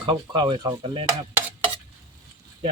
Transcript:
เข้าให้เข้ากันเลยนะครับ